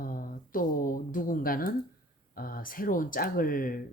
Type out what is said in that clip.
또 누군가는 새로운 짝을.